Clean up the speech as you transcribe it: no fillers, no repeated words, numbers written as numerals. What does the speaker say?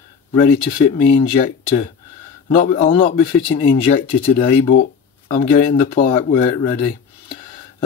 Ready to fit me injector. I'll not be fitting the injector today, but I'm getting the pipe work ready.